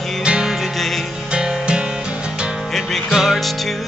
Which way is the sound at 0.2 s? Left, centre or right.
Centre.